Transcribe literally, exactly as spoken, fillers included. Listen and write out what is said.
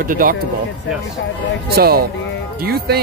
Deductible. Yes. So, do you think